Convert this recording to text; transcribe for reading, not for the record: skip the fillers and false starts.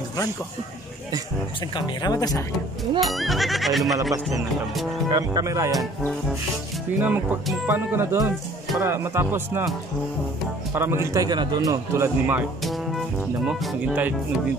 Run ko. Saan kamera ba sa? Ay, lumalabas dyan ng kamera. Kamera yan. Sige na, magpaano ka na doon para matapos na. Para maghintay ka na doon, no? Tulad ni Mark. Tignan mo, maghintay.